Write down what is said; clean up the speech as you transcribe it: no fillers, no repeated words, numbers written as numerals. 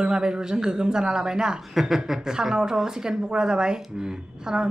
बोरमा बेदरजों गोगोम जाना लाबायना, सानावथ' चिकेन पकरा जाबाय, सानाव।